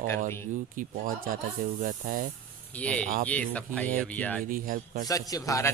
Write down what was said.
और व्यू की बहुत ज़्यादा ज़रूरत है। ये आप लोग ही है कि मेरी हेल्प कर सकते हैं।